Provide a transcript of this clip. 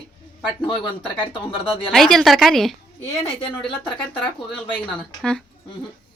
ಪಟ್ನ ಹೋಗಿ ಒಂದ್ ತರಕಾರಿ ತಗೊಂಡ್ಬರ್ದಲ್ಲ. ಐತಿಲ್ಲ ತರಕಾರಿ? ಏನೈತೆ ನೋಡಿಲ್ಲ, ತರಕಾರಿ ತರಕ್ ಹೋಗಲ್ವಾ ಈಗ ನಾನು. ಹಾಂ. ಹ್ಮ್.